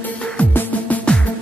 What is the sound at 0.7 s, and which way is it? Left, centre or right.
Music, left.